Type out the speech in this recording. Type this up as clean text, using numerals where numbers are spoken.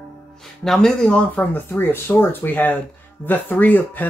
Now, moving on from the Three of Swords, we had the Three of Pentacles.